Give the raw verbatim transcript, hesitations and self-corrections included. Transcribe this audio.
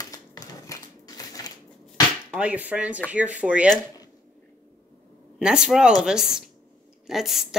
All your friends are here for you. And that's for all of us. That's,